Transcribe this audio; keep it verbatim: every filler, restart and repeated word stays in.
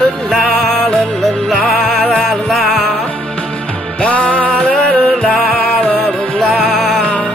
La la la la la la la la la la la la.